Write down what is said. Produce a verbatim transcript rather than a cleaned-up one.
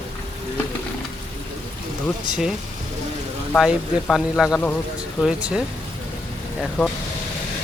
ধুচ্ছে, pipe দিয়ে পানি লাগানো হয়েছে এখন।